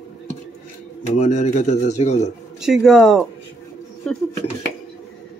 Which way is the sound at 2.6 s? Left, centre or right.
Centre.